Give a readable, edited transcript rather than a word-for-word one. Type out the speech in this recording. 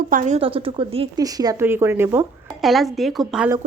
পানিও ততটুকু দিয়ে একটি শিরা তৈরি করে নেব। এলাচ দিয়ে খুব ভালো করে।